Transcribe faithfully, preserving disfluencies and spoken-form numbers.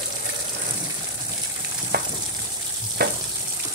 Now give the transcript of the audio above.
(no speech)